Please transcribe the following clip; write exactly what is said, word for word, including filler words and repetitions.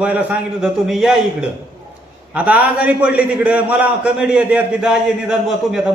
बायला सांगितलं होतं तुम्ही या इकडं. आता आजारी पडले तिकडं, मला कमेडी येते की दाजी निदान बुवा तुम्ही आता.